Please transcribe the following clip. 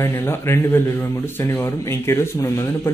నెల 2023 శనివారం. ఇంకే రోజు మనం మదనపల్లి.